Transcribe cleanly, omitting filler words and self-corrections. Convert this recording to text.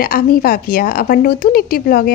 আমি পাপিয়া, আবার নতুন একটি ব্লগে।